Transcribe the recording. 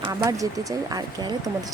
আবার যেতে চাই, আর গেলে তোমাদের।